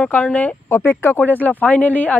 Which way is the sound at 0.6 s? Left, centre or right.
Left.